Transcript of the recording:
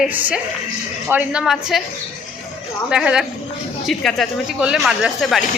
এসছে, অরিন্দম আছে, দেখা যাক। চিৎকার চেঁচামেচি করলে মাঝ রাস্তায় বাড়ি।